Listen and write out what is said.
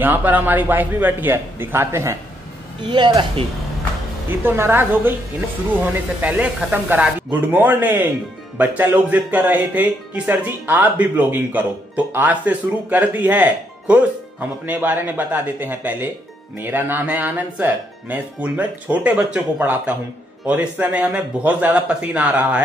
यहाँ पर हमारी वाइफ भी बैठी है, दिखाते हैं। ये रही। ये तो नाराज हो गई, इन्हें शुरू होने से पहले खत्म करा दी। Good morning. बच्चा लोग जिद कर रहे थे कि सर जी आप भी ब्लॉगिंग करो, तो आज से शुरू कर दी है। खुश। हम अपने बारे में बता देते हैं पहले। मेरा नाम है आनंद सर, मैं स्कूल में छोटे बच्चों को पढ़ाता हूँ और इस समय हमें बहुत ज्यादा पसीना आ रहा है।